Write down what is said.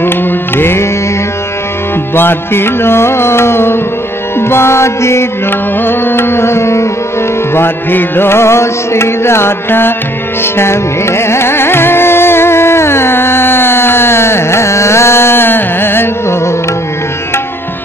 যে বাঁধিল বাঁধিল বাঁধিল শ্রী রাধা শ্যামে গো।